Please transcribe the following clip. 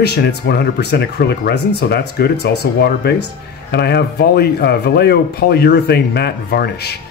And it's 100% acrylic resin, so that's good. It's also water-based. And I have Vallejo polyurethane matte varnish.